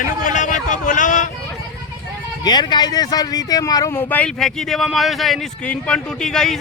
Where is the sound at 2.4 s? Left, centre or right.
Left.